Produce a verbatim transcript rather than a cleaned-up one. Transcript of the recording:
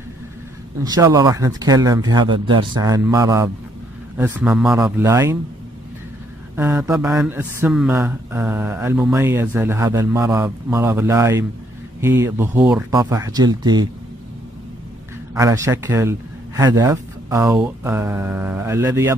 إن شاء الله راح نتكلم في هذا الدرس عن مرض اسمه مرض لايم. آه طبعا السمة آه المميزة لهذا المرض، مرض لايم، هي ظهور طفح جلدي على شكل هدف أو آه الذي.